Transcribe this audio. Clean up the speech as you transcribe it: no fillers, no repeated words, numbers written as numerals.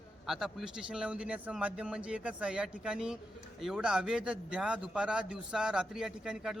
आता पोलीस स्टेशनला येऊन देण्याचं माध्यम म्हणजे एकच आहे. या ठिकाणी एवढा अवैध द्या दुपारा दिवसा रात्री या ठिकाणी काढलं.